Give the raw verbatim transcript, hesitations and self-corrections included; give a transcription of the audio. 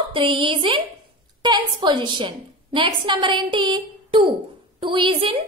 Three is in tens position. Next number ఏంటి? Two. Two is in.